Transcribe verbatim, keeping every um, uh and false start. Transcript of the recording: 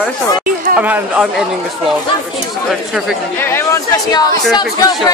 I'm, I'm ending this vlog, which is like terrifically. Everyone's messing up. Terrifically short.